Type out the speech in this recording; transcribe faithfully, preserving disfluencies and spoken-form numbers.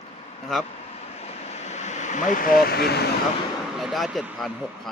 นะครับ ไม่พอกินนะครับรายได้ เจ็ดพัน หกพัน